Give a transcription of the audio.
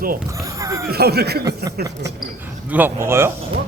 나보다 큰 거. 누가 먹어요?